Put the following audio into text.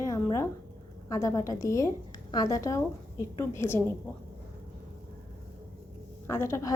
আমরা আদা বাটা দিয়ে আদাটাও একটু ভেজে নেব। আদাটা।